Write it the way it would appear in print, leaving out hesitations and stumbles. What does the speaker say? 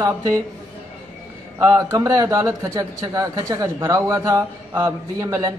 साहब थे। कमरा अदालत खचाखच भरा हुआ था। PMLN।